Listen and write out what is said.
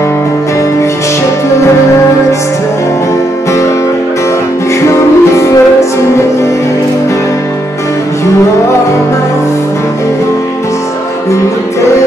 Your shepherd's staff comforts me. You are my feast in the